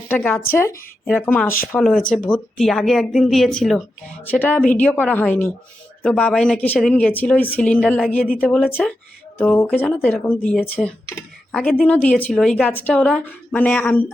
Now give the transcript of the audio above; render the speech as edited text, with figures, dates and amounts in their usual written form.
একটা গাছে এরকম আঁশফল হয়েছে ভর্তি। আগে একদিন দিয়েছিল, সেটা ভিডিও করা হয়নি। তো বাবাই নাকি সেদিন গেছিলো, ওই সিলিন্ডার লাগিয়ে দিতে বলেছে, তো ওকে জানো তো এরকম দিয়েছে। আগের দিনও দিয়েছিল। এই গাছটা ওরা মানে।